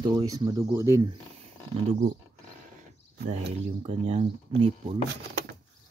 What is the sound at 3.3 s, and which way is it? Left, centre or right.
Speech, right.